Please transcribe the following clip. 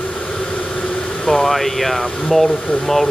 by multiple